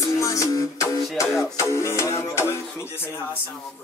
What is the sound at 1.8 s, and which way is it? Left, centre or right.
Speech, left.